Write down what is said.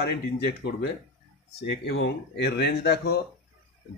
Current inject করবে এবং এর রেঞ্জ দেখো।